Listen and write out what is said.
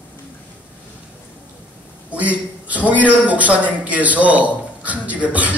우리 송일현 목사님께서 큰 집에